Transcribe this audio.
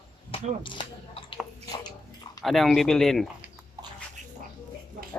Ano ang bibilhin?